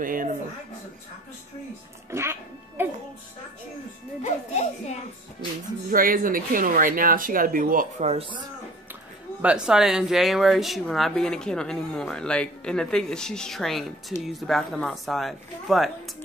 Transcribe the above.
Animal. Dre is in the kennel right now. She got to be walked first. But starting in January, she will not be in the kennel anymore. Like, and the thing is, she's trained to use the bathroom outside. But